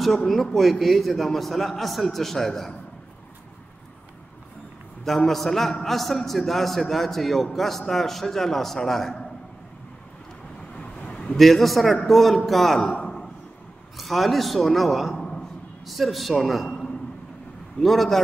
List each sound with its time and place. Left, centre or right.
0.3 s a man's voice: centre
5.0 s a man's voice: centre
10.8 s vehicle: centre
11.3 s a man's voice: centre
12.8 s a sound: centre
13.9 s a man's voice: centre
15.8 s a man's voice: centre
16.6 s a sound: centre
17.8 s a man's voice: centre